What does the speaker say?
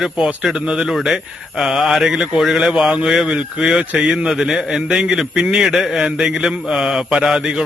Post ഇടുന്നതിലൂടെ ആരെങ്കിലും കോഴികളെ വാങ്ങുകയോ വിൽക്കുകയോ ചെയ്യുന്നതിന് എന്തെങ്കിലും പിന്നീട് എന്തെങ്കിലും പരാതികൾ.